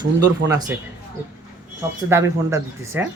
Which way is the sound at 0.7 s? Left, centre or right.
Centre.